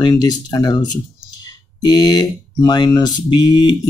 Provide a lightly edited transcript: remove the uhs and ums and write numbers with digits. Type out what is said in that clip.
In this standard also, A minus B.